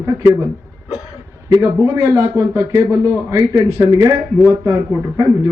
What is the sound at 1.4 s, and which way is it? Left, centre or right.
Speech, right.